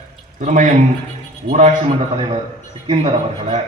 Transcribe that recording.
திருமயம் ஊராட்சி மன்ற தலைவர் சிக்கிந்தர் அவர்களை.